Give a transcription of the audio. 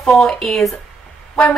Four is when